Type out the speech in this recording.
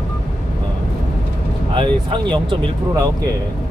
아이, 상위 0.1% 나올게.